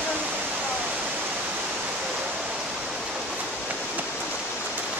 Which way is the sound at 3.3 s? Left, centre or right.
Right.